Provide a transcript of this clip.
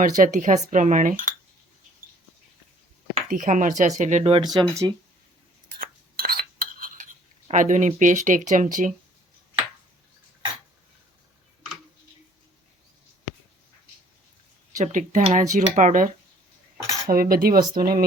મરચાં તીખાસ પ્રમાણે, તીખા મરચાં છે એટલે 1.5 ચમચી. આદુની પેસ્ટ 1 ચમચી. ચપટી ધાણા જીરું પાવડર. હવે બધી વસ્તુને.